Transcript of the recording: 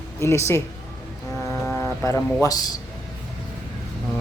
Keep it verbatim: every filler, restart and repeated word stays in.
Ilisi ah, para muwas.